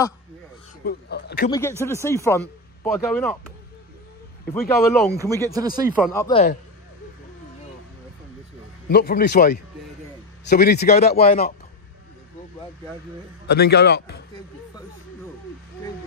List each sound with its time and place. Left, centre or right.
0.8 s speech: left
1.8 s speech: centre
4.6 s speech: centre
5.4 s speech: centre
6.2 s speech: centre
8.9 s speech: left
13.5 s speech: left